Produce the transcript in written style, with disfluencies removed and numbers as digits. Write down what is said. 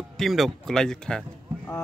Team rok kwlai kha?